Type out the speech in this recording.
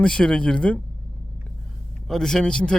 Yanlış yere girdin. Hadi senin için tek.